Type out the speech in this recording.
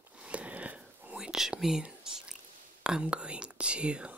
Which means I'm going to